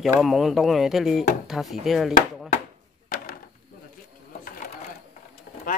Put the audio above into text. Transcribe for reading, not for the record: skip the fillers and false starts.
Cov moov ntoo thiaj li tha xim thiaj li zoo na.